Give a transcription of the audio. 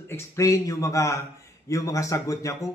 Explain yung mga sagot niya. Kung